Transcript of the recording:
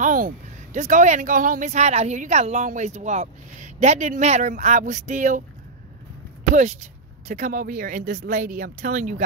Home. Just go ahead and go home. It's hot out here. You got a long ways to walk. That didn't matter. I was still pushed to come over here. And this lady, I'm telling you guys.